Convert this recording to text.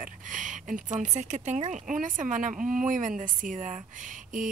Entonces, que tengan una semana muy bendecida. Y